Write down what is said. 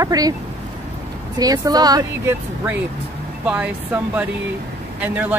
Property. It's against the law. Somebody gets raped by somebody and they're like,